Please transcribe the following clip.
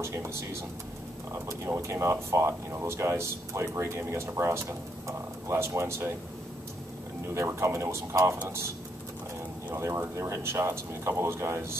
Game of the season. But, you know, we came out and fought. You know, those guys played a great game against Nebraska last Wednesday. I knew they were coming in with some confidence, and, you know, they were hitting shots. I mean, a couple of those guys.